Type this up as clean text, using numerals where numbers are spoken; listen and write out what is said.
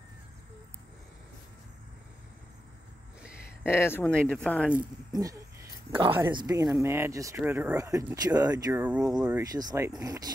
That's when they define God as being a magistrate or a judge or a ruler. It's just like,